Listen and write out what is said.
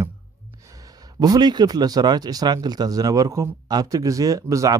ብፍሉይ ክፍለ ሰራዊት 22 ዝነበርኩም ኣብቲ ግዜ ብዛዕባ።